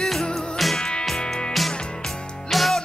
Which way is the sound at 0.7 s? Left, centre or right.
Left.